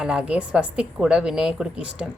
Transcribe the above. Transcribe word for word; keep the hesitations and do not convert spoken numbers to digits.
అలాగే స్వస్తిక్ కూడా వినాయకుడికి ఇష్టం.